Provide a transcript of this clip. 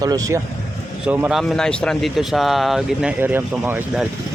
Lucia. So marami na strand dito sa gitna area to mga guys dahil